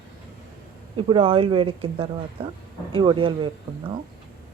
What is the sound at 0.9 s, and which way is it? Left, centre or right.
Speech, right.